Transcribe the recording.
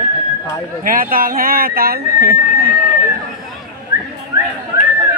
হ্যাঁ তাল, হ্যাঁ তাল।